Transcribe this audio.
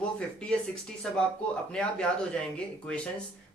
वो 50 या 60 सब आपको अपने आप याद हो जाएंगे इक्वेशंस।